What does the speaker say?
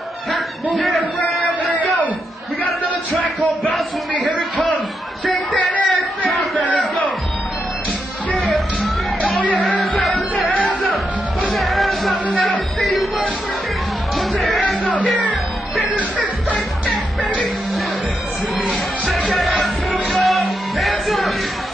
Yeah, let's go. We got another track called Bounce With Me. Here it comes. Shake that ass, baby. Drop that, let's go. Yeah. Throw your hands up. Put your hands up. Put your hands up. Let's go. See you work with it. Put your hands up. Yeah. Get this right back, baby. Shake that ass to the floor. Hands up.